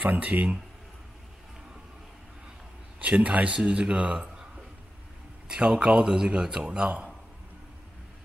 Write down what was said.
饭厅，前台是这个挑高的这个走道。